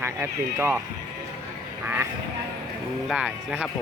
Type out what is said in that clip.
ทางแอดมินก็ หา ได้นะครับผม.